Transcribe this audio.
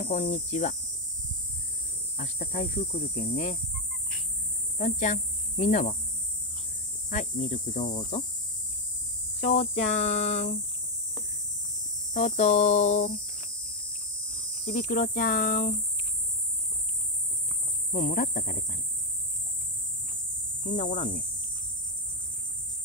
こんにちは。明日台風来るけんね。ロンちゃん、みんなは？はい、ミルクどうぞ。しょうちゃん。とうとう。ちびくろちゃん。もうもらった誰かに。みんなおらんね。